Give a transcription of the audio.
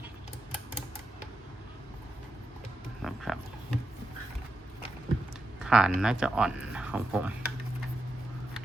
นะครับ ฐานน่าจะอ่อนของผม